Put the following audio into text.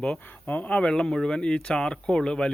ആ വെള്ളം മുഴുവൻ ഈ ചാർക്കോൾ.